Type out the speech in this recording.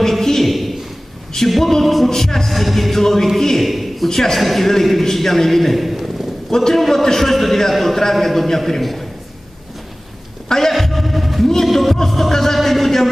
Тиловики, чи будуть учасники тиловики, учасники Великої Вітчизняної війни, отримувати щось до 9 травня, до Дня перемоги? А якщо ні, то просто казати людям.